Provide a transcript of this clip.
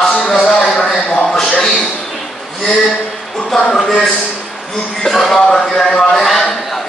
नासिर रज़ा इब्ने मोहम्मद शरीफ, ये उत्तर प्रदेश यूपी प्रतापगढ़ के रहने वाले हैं।